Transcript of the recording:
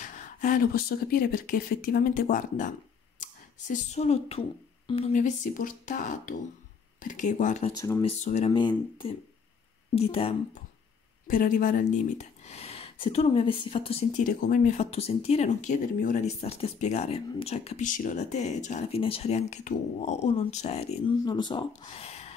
Lo posso capire perché effettivamente, guarda, se solo tu non mi avessi portato, perché guarda, ce l'ho messo veramente di tempo per arrivare al limite. Se tu non mi avessi fatto sentire come mi hai fatto sentire, non chiedermi ora di starti a spiegare, cioè capiscilo da te, cioè alla fine c'eri anche tu o non c'eri, non lo so.